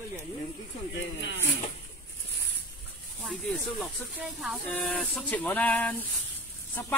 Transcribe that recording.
呢啲16、17蚊啊，18。